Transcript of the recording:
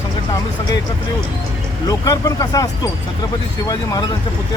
संघटना, आम्ही सगळे एकत्र येऊन लोकार्पण कसा असतो छत्रपती शिवाजी महाराजांच्या पुतळ्या.